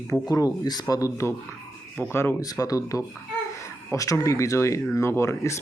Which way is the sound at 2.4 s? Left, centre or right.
Left.